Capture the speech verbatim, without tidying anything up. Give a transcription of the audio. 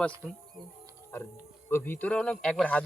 আসতুম। আর ওই ভিতরে অনেক একবার হাত।